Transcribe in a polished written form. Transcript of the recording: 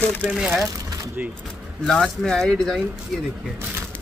रुपये में है जी। लास्ट में आया ये डिज़ाइन, ये देखिए।